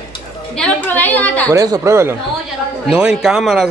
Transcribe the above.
Ya lo probé, Jonathan. Por eso, pruébelo. No, ya lo probé. No en cámara.